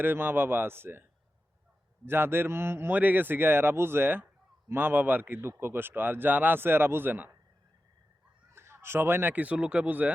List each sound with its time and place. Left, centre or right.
0.0 s a man's voice: right
2.0 s a man's voice: right
8.5 s speech: right